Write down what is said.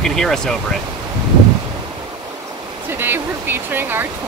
Can hear us over it. Today we're featuring our